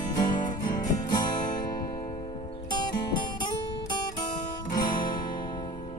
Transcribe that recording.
(no speech)